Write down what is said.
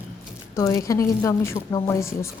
তো এখানে কিন্তু আমি শুকনো মরিচ ইউজ।